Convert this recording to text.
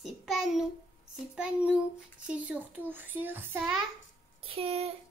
C'est pas nous, c'est pas nous, c'est surtout sur ça que.